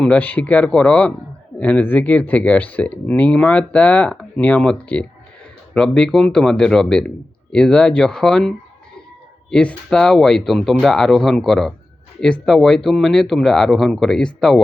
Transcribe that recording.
তোমরা স্বীকার করো, এখানে জিকির থেকে আসছে, নিমাতা নিয়ামতকে, রব্বিকুম তোমাদের রবের, ইজা যখন, ইস্তাওয়াইতুম তোমরা আরোহণ করো, ইস্তাওয়াইতুম মানে তোমরা আরোহণ করো।